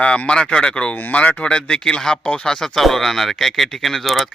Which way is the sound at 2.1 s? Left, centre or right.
Left.